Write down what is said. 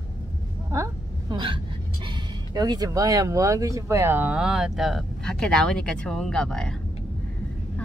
어? 여기 지금 뭐야, 뭐 하고 싶어요. 또 밖에 나오니까 좋은가 봐요.